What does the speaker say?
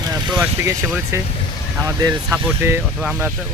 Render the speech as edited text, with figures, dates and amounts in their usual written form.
প্রবাস থেকে এসে পড়েছে আমাদের সাপোর্টে, অথবা আমরা।